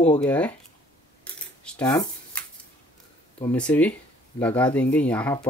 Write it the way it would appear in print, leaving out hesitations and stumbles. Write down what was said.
हो गया है स्टैम्प, तो हम इसे भी लगा देंगे यहाँ पर।